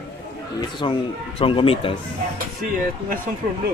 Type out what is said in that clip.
Y estos son gomitas. Sí, son Froot.